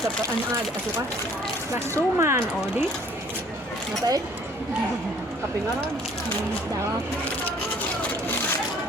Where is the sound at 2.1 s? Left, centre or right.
Right.